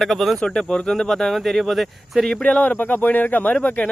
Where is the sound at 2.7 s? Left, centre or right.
Left.